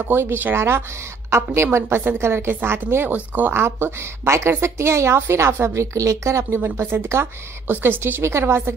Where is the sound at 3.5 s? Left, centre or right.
Right.